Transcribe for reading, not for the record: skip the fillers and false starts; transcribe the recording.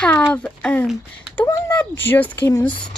Have the one that just came in the